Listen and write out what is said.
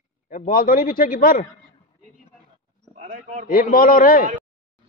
Ball तो नहीं पीछे कीपर, एक बॉल और है।